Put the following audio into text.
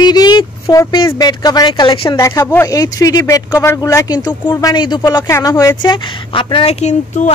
3D 4 piece bed কভারের collection দেখাবো। এই 3D bed কভারগুলো কিন্তু কুরবানি ঈদ উপলক্ষে আনা হয়েছে। আপনারা কিন্তু